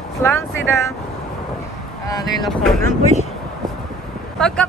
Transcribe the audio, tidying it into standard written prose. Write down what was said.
Сланцыда. Лейла ханым. Ой. Пока.